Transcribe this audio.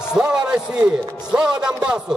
Слава России! Слава Донбассу!